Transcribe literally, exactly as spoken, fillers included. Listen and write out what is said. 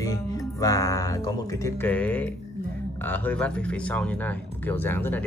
Và có một cái thiết kế uh, hơi vắt về phía sau như này, một kiểu dáng rất là đẹp.